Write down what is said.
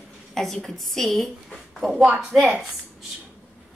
As you could see, but watch this.